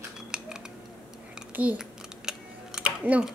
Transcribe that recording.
Aquí. No.